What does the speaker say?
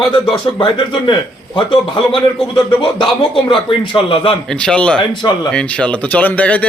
আমাদের দর্শক ভাইদের জন্য হয়তো ভালো মানের কবুতর দেবো, দামও কম রাখবো ইনশাল্লাহ। জান ইনশাল্লাহ ইনশাল্লাহ ইনশাল্লাহ। তো চলেন দেখাইতে।